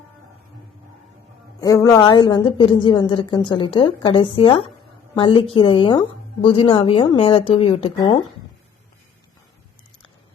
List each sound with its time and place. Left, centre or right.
1.6 s a woman's voice: centre